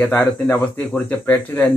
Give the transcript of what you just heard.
താരത്തിന്റെ അവസ്ഥയെക്കുറിച്ച് പ്രേക്ഷകരെ.